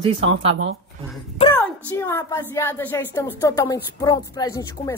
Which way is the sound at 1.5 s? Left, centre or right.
Centre.